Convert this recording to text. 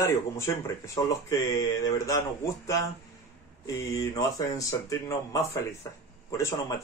Como siempre, que son los que de verdad nos gustan y nos hacen sentirnos más felices. Por eso nos metemos.